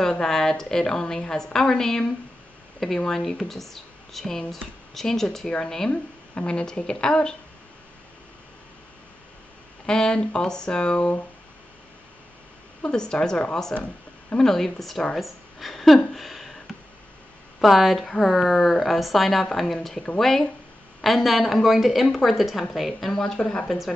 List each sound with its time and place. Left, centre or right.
0.0 s speech: centre
5.9 s speech: left
9.8 s speech: centre
12.8 s a woman's voice: centre
16.1 s a sound: centre
17.6 s speech: centre